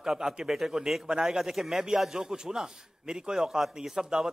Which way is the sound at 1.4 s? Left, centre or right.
Centre.